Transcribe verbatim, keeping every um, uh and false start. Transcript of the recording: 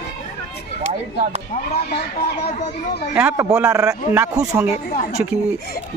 यहाँ पे बॉलर नाखुश होंगे क्योंकि।